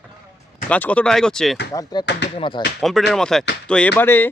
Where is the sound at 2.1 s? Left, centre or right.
Left.